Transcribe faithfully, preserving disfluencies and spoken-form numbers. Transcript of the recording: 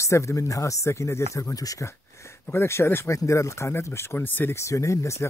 تستافد منها الساكنة ديال تاركنت توشكا. Donc هذاك الشيء علاش بغيت ندير هذه القناة باش تكون sélectionnée الناس اللي.